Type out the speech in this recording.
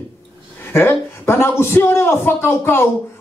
Ē? Pea naʻa ku sio leva fakakaukau,